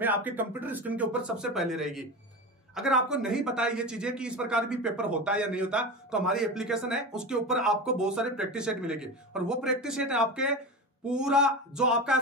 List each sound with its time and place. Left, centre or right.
0.0 s speech: centre